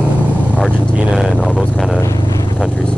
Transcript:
Argentina and all those kind of countries.